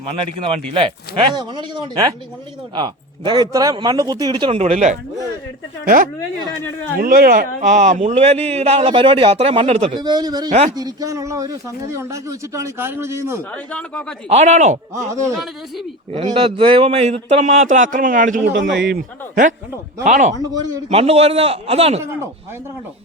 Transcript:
മണ്ണടിക്കുന്ന വണ്ടി അല്ലേ? മണ്ണടിക്കുന്ന വണ്ടി, മണ്ണടിക്കുന്ന വണ്ടി. ആ, ഇതൊക്കെ ഇത്ര മണ്ണ് കുത്തി ഇടിച്ചിട്ടുണ്ട് ഇവിടെ അല്ലേ? മുള്ളുവേലി, ആ മുള്ളുവേലി ഇടാനുള്ള പരിപാടി. അത്രയും മണ്ണെടുത്തിട്ട് മുള്ളുവേലി വരെ തിരിക്കാനുള്ള ഒരു സംഗതി ഉണ്ടാക്കി വെച്ചിട്ടാണ് ഈ കാര്യങ്ങൾ ചെയ്യുന്നത്. ആണാണോ? ആ, അതെ അതെ. എന്റെ ദൈവമേ, ഇത്ര മാത്രം അക്രമം കാണിച്ചു കൂട്ടുന്ന ഈ ആണോ? മണ്ണ് കോരി എടുക്കുന്ന മണ്ണ് കോരുന്ന അതാണ്. കണ്ടോ? ആ യന്ത്രം കണ്ടോ?